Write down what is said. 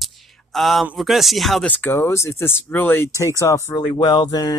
We're going to see how this goes. If this really takes off really well, then